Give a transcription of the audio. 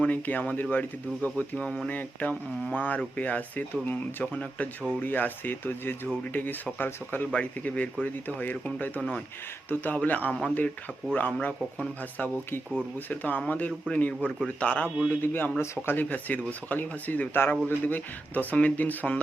মনে কি আমাদের বাড়িতে দুর্গা প্রতিমা মনে একটা মা রূপে আসে। তো যখন একটা ঝৌড়ি আসে, তো যে ঝৌড়িটাকে সকাল সকাল বাড়ি থেকে বের করে দিতে হয়, এরকমটাই তো নয়। তো তাহলে আমাদের ঠাকুর আমরা কখন ভাসাবো, কী করবো, সেটা তো আমাদের উপরে নির্ভর করে। তারা বলে দেবে আমরা সকালেই ভাসিয়ে দেবো, সকালেই ভাসিয়ে দেবে। তারা বলে দেবে দশমীর দিন সন্ধ্যা।